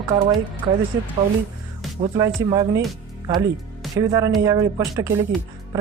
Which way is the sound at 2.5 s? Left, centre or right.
Centre.